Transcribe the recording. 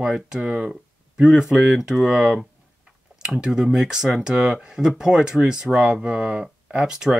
Quite beautifully into the mix, and the poetry is rather abstract.